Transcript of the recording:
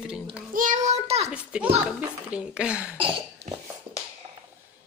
Быстренько. Не вот так. Быстренько, быстренько.